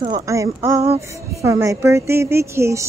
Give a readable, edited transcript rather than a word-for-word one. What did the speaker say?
So I'm off for my birthday vacation.